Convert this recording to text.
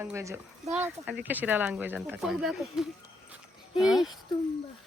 Language, ಅದಕ್ಕೆ Sira language ಅಂತ. ಹೋಗ್ಬೇಕು. ತುಂಬ.